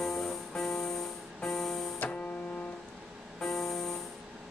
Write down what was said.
About.